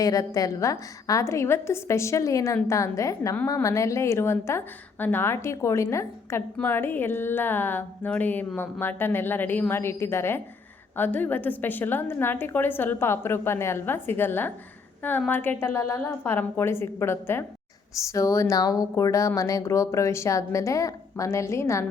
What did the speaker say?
ಇರುತ್ತೆ ಅಲ್ವಾ? ಆದರೆ ಇವತ್ತು ಸ್ಪೆಷಲ್ ಏನಂತ ಅಂದರೆ, ನಮ್ಮ ಮನೆಯಲ್ಲೇ ಇರುವಂಥ ನಾಟಿ ಕೋಳಿನ ಕಟ್ ಮಾಡಿ ಎಲ್ಲ ನೋಡಿ ಮಟನ್ ಎಲ್ಲ ರೆಡಿ ಮಾಡಿ ಇಟ್ಟಿದ್ದಾರೆ. ಅದು ಇವತ್ತು ಸ್ಪೆಷಲು. ಅಂದರೆ ನಾಟಿ ಕೋಳಿ ಸ್ವಲ್ಪ ಅಪರೂಪನೇ ಅಲ್ವಾ, ಸಿಗಲ್ಲ. ಮಾರ್ಕೆಟಲ್ಲೆಲ್ಲ ಫಾರಮ್ ಕೋಳಿ ಸಿಕ್ಬಿಡುತ್ತೆ. ಸೊ ನಾವು ಕೂಡ ಮನೆ ಗೃಹ ಪ್ರವೇಶ ಆದಮೇಲೆ ಮನೆಯಲ್ಲಿ ನಾನ್.